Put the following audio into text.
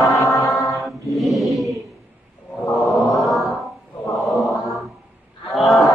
弥陀佛。